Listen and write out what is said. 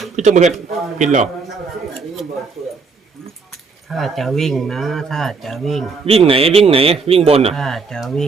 พี่จะมาเฮ็ดผิดแล้ว ถ้าจะวิ่งนะ ถ้าจะวิ่ง วิ่งไหนวิ่งไหน วิ่งบนอ่ะ ถ้าจะวิ่ง